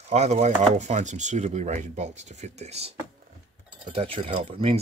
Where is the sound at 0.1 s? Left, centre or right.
Right.